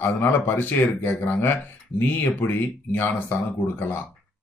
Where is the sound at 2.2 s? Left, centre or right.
Left.